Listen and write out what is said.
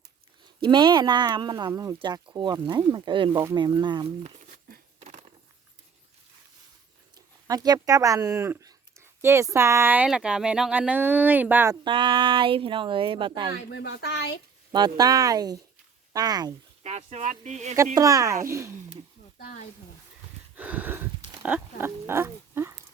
อีแม่น้ำมันว่ามันหูจักควมนะมันก็เอินบอกแม่มันน้ำมาเก็บกับอัน เจ๊ซ้ายแล้วก็แม่น้องอันเนยบ่าวใต้พี่น้องเอ้ยบ่าวใต้ เหมือนบ่าวตาย บ่าวใต้ใต้ กราบสวัสดี กระต่าย บ่าวตายเถอะ